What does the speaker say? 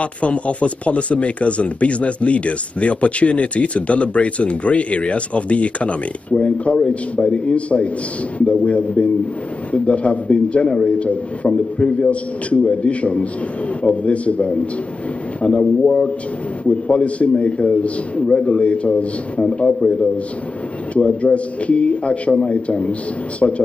Platform offers policymakers and business leaders the opportunity to deliberate on gray areas of the economy. We're encouraged by the insights that have been generated from the previous two editions of this event, and have worked with policymakers, regulators, and operators to address key action items such